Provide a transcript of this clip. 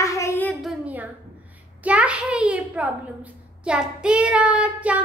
है ये दुनिया, क्या है ये प्रॉब्लम्स, क्या तेरा क्या।